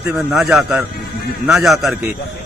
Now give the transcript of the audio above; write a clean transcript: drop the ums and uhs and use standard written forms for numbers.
में ना जा करके।